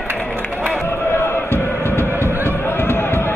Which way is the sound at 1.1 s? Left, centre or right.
Left.